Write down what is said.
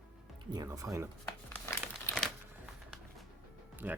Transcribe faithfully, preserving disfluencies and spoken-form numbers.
Nie no, fajne. Jak